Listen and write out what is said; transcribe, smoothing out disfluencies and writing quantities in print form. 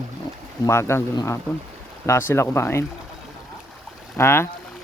Umaga hanggang hapon. Lakas sila kumain. Ha?